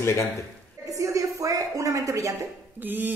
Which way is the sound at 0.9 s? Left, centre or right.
Right.